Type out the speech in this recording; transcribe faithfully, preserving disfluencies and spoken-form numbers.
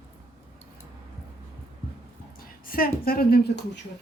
Все, зараз будемо закручувати.